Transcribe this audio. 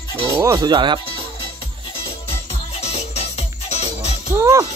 โอ้ สุดยอดครับ โอ้